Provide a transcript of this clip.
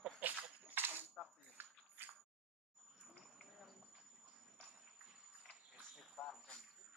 ខ្ញុំតាប់ទៀត។ គេស្បានចឹង។